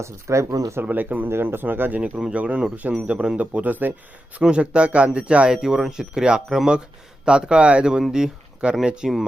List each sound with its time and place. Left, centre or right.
0.0 s speech: right
0.9 s speech: right
2.0 s speech: centre
4.4 s speech: centre